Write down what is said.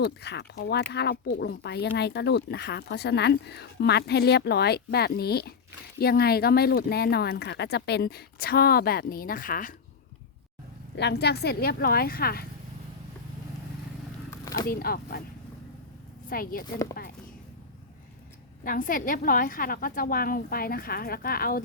หลุดค่ะ เพราะว่าถ้าเราปลูกลงไปยังไงก็หลุดนะคะ เพราะฉะนั้นมัดให้เรียบร้อยแบบนี้ ยังไงก็ไม่หลุดแน่นอนค่ะ ก็จะเป็นช่อแบบนี้นะคะ หลังจากเสร็จเรียบร้อยค่ะ เอาดินออกก่อน ใส่เยอะเกินไป หลังเสร็จเรียบร้อยค่ะ เราก็จะวางลงไปนะคะ แล้วก็เอา